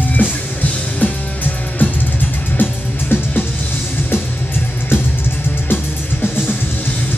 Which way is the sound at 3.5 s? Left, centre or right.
Left.